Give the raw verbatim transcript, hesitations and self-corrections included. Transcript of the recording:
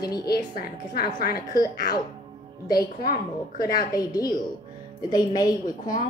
Jimmy is signing, because I'm trying to cut out they karma, cut out they deal that they made with karma.